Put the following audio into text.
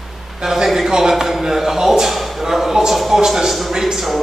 Then I think we call it a halt. There are lots of posters to read, so.